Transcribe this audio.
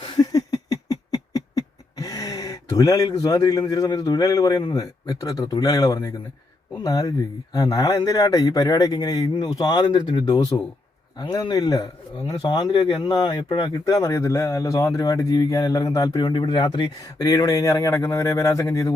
തൊഴിലാളികൾക്ക് സ്വാതന്ത്ര്യം ഇല്ലെന്ന് ചില സമയത്ത് തൊഴിലാളികൾ പറയുന്നത് എത്ര എത്ര തൊഴിലാളികളാണ് പറഞ്ഞേക്കുന്നത്. ഒന്ന് ആലോചിച്ച് നോക്കി. ആ നാളെ എന്തെങ്കിലും ആട്ടെ, ഈ പരിപാടിയൊക്കെ ഇങ്ങനെ ഇന്ന് സ്വാതന്ത്ര്യത്തിന്റെ ദിവസമോ അങ്ങനെയൊന്നും ഇല്ല. അങ്ങനെ സ്വാതന്ത്ര്യമൊക്കെ എന്നാ എപ്പോഴാണ് കിട്ടുക എന്നറിയത്തില്ല. നല്ല സ്വാതന്ത്ര്യമായിട്ട് ജീവിക്കാൻ എല്ലാവർക്കും താല്പര്യമുണ്ട്. ഇവിടെ രാത്രി ഒരു 7 മണി കഴിഞ്ഞ് ഇറങ്ങി നടക്കുന്നവരെ ബലാത്സംഗം ചെയ്ത്.